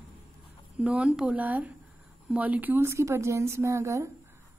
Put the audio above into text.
Non polar molecules की presence में अगर।